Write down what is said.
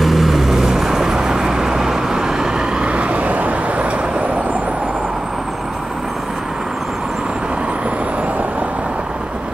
(no speech)